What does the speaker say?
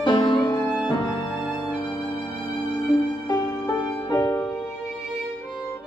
(no speech)